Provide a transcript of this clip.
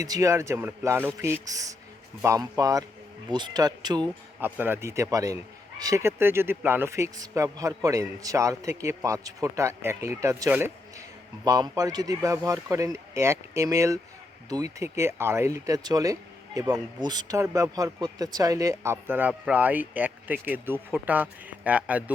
PGR যেমন Planofix, bumper, booster 2 আপনারা দিতে পারেন। সেক্ষেত্রে যদি প্লানোফিক্স ব্যবহার করেন 4 থেকে 5 ফোঁটা 1 লিটার জলে, বাম্পার যদি ব্যবহার করেন 1 ml 2 থেকে 2.5 লিটার জলে এবং বুস্টার ব্যবহার করতে চাইলে আপনারা প্রায় 1 থেকে 2 ফোঁটা।